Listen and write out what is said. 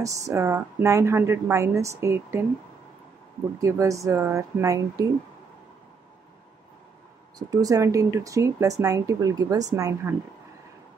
900 minus 810 would give us 90. So 270 into 3 plus 90 will give us 900.